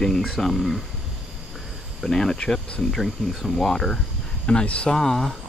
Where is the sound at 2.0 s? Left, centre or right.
Centre.